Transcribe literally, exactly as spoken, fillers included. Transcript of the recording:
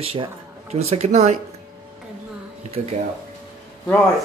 Yet. Do you want to say goodnight? Good night. Good girl. Right.